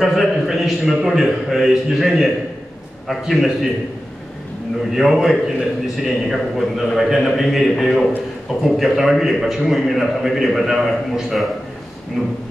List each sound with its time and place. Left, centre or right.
0.0 s a man's voice: centre
4.9 s a man's voice: centre